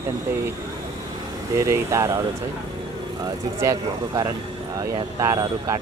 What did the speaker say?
अत्यन्तै धेरै तारहरू चाहिँ जिगज्याग भएको कारण यहाँ तारहरू।